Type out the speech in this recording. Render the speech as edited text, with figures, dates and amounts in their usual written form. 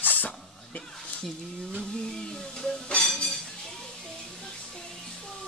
Sonic Hero.